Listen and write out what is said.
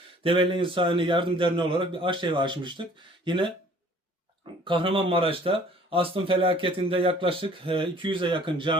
Develi İnsani Yardım Derneği olarak bir aşevi açmıştık. Yine Kahramanmaraş'ta astım felaketinde yaklaşık 200'e yakın cami.